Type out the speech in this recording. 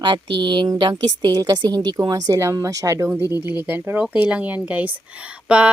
Ating donkey's tail kasi hindi ko nga sila masyadong dinidiligan. Pero okay lang yan, guys.